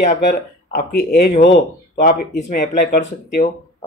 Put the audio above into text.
अगर आपकी एज हो तो आप इसमें अप्लाई कर सकते हो।